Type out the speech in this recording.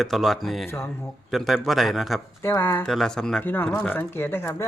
ตลอดนี่ 26 เป็นไปบ่ได้นะครับ แต่ว่า แต่ละสำนัก พี่น้องลองสังเกตได้ครับเด้อ